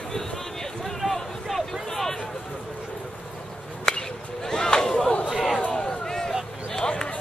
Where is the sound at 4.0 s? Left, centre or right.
Left.